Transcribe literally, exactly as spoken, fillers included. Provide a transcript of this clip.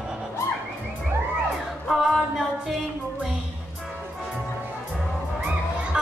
Are melting away.